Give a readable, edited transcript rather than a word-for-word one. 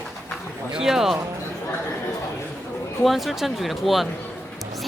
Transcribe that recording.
귀여워. 보안 술찬 중이래, 보안.